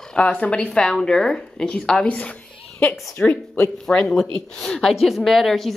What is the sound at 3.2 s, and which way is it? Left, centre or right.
Speech, left.